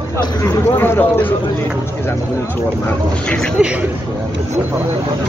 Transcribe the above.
زعما نتصور معاك.